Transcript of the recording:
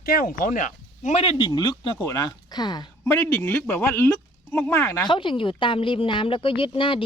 แก้วของเขาเนี่ย ไม่ได้ดิ่งลึกนะโกนะ ค่ะ ไม่ได้ดิ่งลึกแบบว่าลึกมากๆนะ เขาถึงอยู่ตามริมน้ำแล้วก็ยึดหน้า